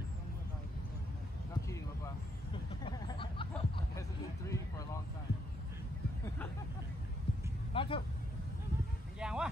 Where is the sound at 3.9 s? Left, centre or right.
Centre.